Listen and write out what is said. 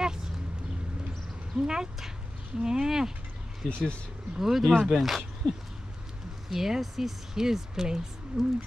Yes. Yeah. This is his good one. Bench. Yes, it's his place.